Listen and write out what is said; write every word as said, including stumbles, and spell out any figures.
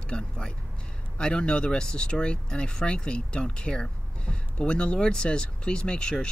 Gunfight. I don't know the rest of the story, and I frankly don't care. But when the Lord says, please make sure